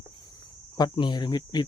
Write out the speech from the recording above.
วัดเนรมิตวิ